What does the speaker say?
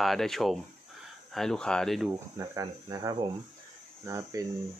ได้ชม ให้ลูกค้าได้ดูนะกันนะครับผม นะเป็น